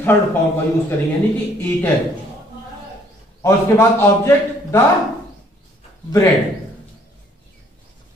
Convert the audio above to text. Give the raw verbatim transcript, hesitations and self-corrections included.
Third form का use करेंगे, यानी कि ईटन, और उसके बाद object the bread.